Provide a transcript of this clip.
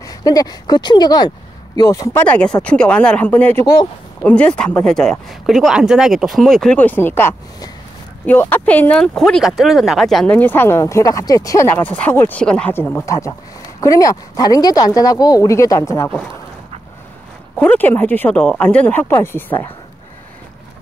근데 그 충격은 요 손바닥에서 충격 완화를 한번 해주고 엄지에서도 한번 해줘요. 그리고 안전하게 또 손목에 걸고 있으니까 요 앞에 있는 고리가 떨어져 나가지 않는 이상은 개가 갑자기 튀어나가서 사고를 치거나 하지는 못하죠. 그러면 다른 개도 안전하고 우리 개도 안전하고 그렇게만 해주셔도 안전을 확보할 수 있어요.